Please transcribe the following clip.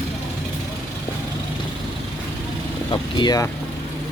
กับเกียร์